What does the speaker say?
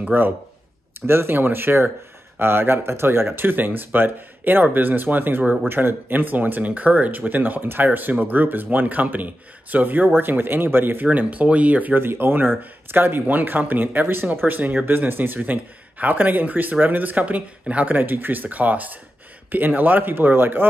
Grow. The other thing I want to share, I tell you, I got two things, but in our business, one of the things we're trying to influence and encourage within the entire Soomo group is one company. So if you're working with anybody, if you're an employee, or if you're the owner, it's got to be one company, and every single person in your business needs to be thinking, how can I increase the revenue of this company and how can I decrease the cost? And a lot of people are like, oh,